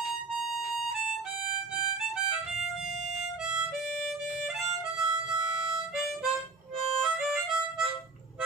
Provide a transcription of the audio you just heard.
(no speech)